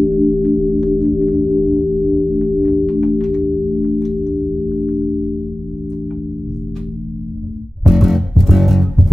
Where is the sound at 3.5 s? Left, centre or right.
Centre.